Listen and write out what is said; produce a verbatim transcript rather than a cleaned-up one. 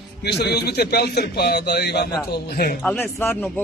Ništa, vi uzmite pelter pa da i vama to bude. Ali ne, stvarno,